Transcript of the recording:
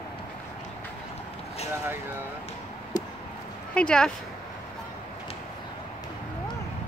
Yeah, hi, Hi, Jeff.